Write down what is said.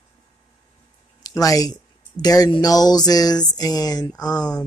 Like their noses and